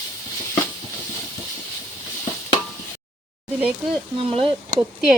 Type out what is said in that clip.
ഇതിലേക്ക് നമ്മൾ കൊത്തി